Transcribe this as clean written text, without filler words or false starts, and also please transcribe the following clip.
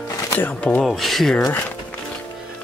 Down below here,